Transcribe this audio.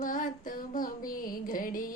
વાત ભાભી ઘડી.